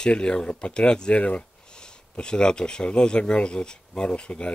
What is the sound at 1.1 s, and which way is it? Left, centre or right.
Speech, left.